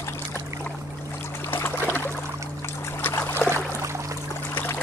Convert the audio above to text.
(no speech)